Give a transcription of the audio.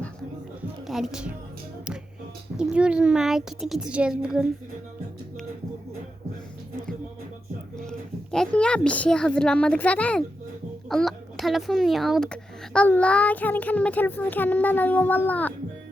Geldik. Gidiyoruz, markete gideceğiz bugün. Gelsin ya, bir şey hazırlanmadık zaten. Allah, telefon niye aldık? Allah, kendi kendime telefonu kendimden alıyorum valla.